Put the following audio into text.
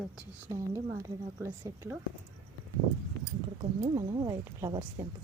వచ్చేసినాయండి మారేడాకుల సెట్లు. ఇప్పుడు కొన్ని మనం వైట్ ఫ్లవర్స్ తెంపు.